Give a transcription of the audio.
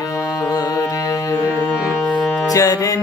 चरण।